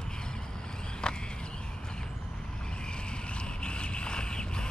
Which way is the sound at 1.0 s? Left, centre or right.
Left.